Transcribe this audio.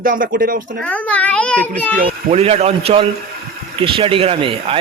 আমরা কোর্টের ব্যবস্থা নেব। সেই পুলিশ কি পোলেরহাট অঞ্চল কৃষ্ণাটি গ্রামে।